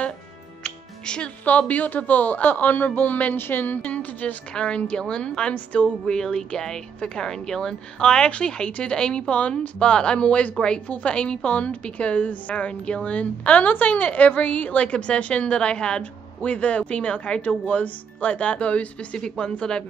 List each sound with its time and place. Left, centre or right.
0.7 s music: left
1.7 s speech: left
3.3 s speech: left
3.8 s speech: left
4.6 s speech: left
5.5 s a woman's voice: left
6.0 s a woman's voice: centre
16.0 s a woman's voice: left
19.1 s speech: left